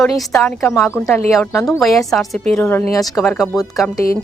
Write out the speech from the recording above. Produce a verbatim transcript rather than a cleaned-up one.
లోని స్థానిక మాగుంట లేఅవుట్ నందు వైఎస్ఆర్సీపీ రూరల్ నియోజకవర్గ బూత్ కమిటీ.